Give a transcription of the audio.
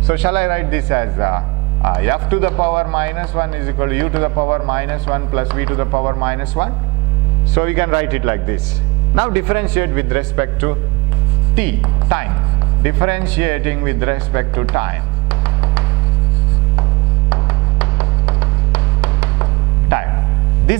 So shall I write this as f to the power minus 1 is equal to u to the power minus 1 plus v to the power minus 1? So we can write it like this. Now differentiate with respect to t, time. Differentiating with respect to time. Time. This